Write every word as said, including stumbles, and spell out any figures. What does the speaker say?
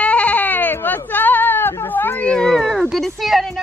Hey, what's up? How are you? Good to see you. I didn't know.